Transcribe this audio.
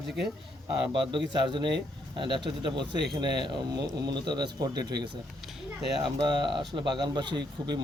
দিকে আর বাদ বাকি চারজনেই ডাক্তার যেটা বলছে এখানে মূলত স্পট ডেট হয়ে গেছে। তাই আমরা আসলে বাগানবাসী খুবই।